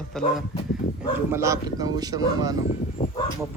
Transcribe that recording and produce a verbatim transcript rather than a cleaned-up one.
Talaga medyo malapit na ho siyang ano,